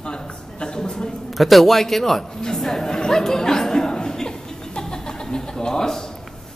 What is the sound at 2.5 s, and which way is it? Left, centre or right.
Chatter, centre.